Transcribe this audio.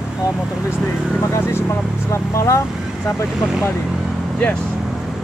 motor listrik. Terima kasih, selamat malam, sampai jumpa kembali. Yes.